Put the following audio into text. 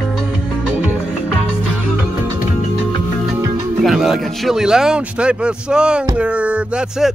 Oh yeah. Kind of like a chilly lounge type of song there. That's it.